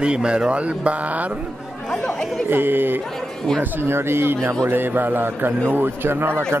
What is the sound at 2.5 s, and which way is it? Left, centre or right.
A man's voice, right.